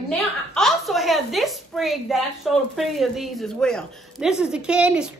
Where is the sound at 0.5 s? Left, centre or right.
Centre.